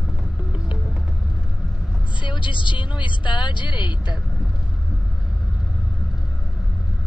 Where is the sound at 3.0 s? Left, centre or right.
Left.